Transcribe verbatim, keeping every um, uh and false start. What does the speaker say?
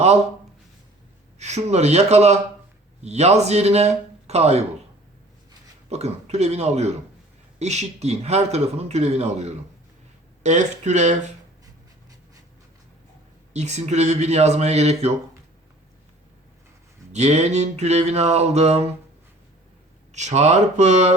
Al. Şunları yakala. Yaz yerine K'yı bul. Bakın, türevini alıyorum. Eşitliğin her tarafının türevini alıyorum. F türev. X'in türevi bir yazmaya gerek yok. G'nin türevini aldım. Çarpı.